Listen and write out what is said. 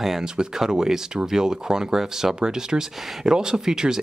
Hands with cutaways to reveal the chronograph subregisters. It also features